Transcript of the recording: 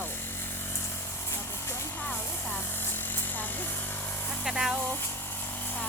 เราไปสวนข้าวเลยค่ะ ค่ะ ผักกระเดา ค่ะ